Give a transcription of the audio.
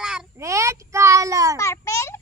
Red color. Purple.